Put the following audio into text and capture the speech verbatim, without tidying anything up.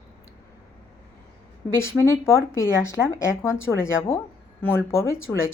বিশ মিনিট পর ফিরে আসলাম। এখন চলে যাব মূল পর্বে চুলায়।